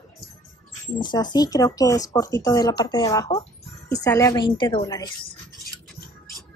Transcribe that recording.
Es así, creo que es cortito de la parte de abajo y sale a 20 dólares.